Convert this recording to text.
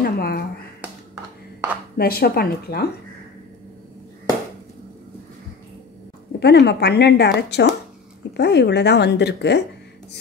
நம்ம மெஷர் பண்ணிக்கலாம். இப்போ நம்ம 12 அரைச்சோம். இப்போ இவ்வளோ தான் வந்திருக்கு.